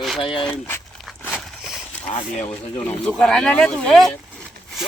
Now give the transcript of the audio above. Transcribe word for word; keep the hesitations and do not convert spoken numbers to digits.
ભાગ લેવો છે જો. શું કરાય લે તું, હે?